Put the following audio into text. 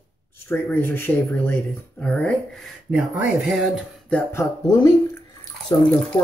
Straight razor shave related. All right. Now I have had that puck blooming, so I'm going to pour